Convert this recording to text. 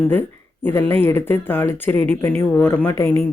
வந்து இதெல்லாம் எடுத்து தாளித்து ரெடி பண்ணி ஓரமாக டைனிங்.